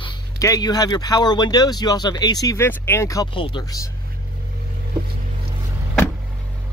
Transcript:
Okay, you have your power windows. You also have AC vents and cup holders.